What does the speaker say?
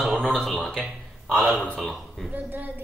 ஒன்று ஒன்று சொல்லலாம். ஓகே, ஆளாள் ஒன்று சொல்லலாம்.